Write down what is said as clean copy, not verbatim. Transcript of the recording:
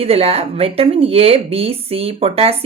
இதில் vitamin A, B, C, potassium.